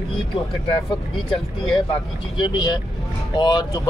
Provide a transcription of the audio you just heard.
क्योंकि ट्रैफिक भी चलती है, बाकी चीज़ें भी हैं और जो।